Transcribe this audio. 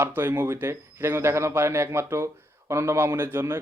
পারতো এই মুভিতে, সেটা কিন্তু দেখানো পারেনি একমাত্র অনন্য মামুনের জন্য।